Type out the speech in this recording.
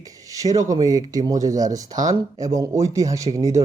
সেরকমই একটি মোজেজার স্থান এবং ঐতিহাসিক নিদর্শন।